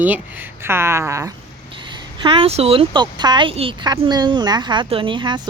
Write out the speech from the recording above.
ค่ะ 50 ตกท้ายอีกคันหนึ่งนะคะ ตัวนี้